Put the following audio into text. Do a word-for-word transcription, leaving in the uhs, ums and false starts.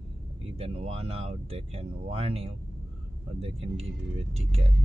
Even one hour, they can warn you or they can give you a ticket.